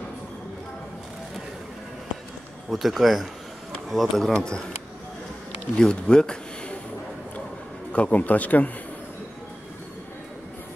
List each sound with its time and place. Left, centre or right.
2.7 s speech: centre
4.3 s speech: centre
5.8 s speech: centre
7.9 s speech: left